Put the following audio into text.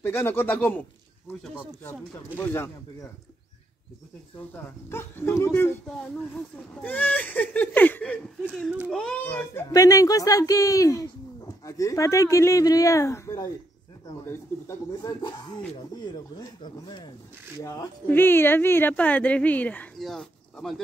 Pegar na corda como? Puxa, para puxar, puxa, puxa. Puxa. Pegar. Depois tem que soltar. Não vou soltar, não vou soltar. Fiquem mesmo. Pena, encosta aqui. Aqui? Para ter equilíbrio, já. Espera aí. Senta, meu Deus, tipo, tá começando. Vira, vira, o boneco tá comendo. Yeah. Vira, vira, padre, vira. Yeah. Tá.